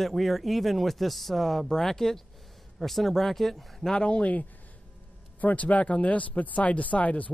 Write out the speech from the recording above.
That we are even with this bracket, our center bracket, not only front to back on this, but side to side as